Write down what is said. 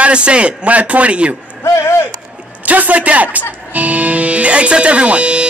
Gotta say it when I point at you. Hey, hey! Just like that. Except everyone.